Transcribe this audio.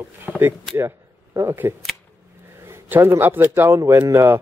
Big, yeah. Oh, okay. Turn them upside down when